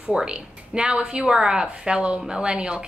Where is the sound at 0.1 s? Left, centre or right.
Centre.